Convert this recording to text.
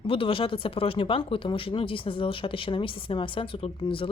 Буду вважати це порожньою банкою, тому що, ну, дійсно залишати ще на місяць немає сенсу. Тут.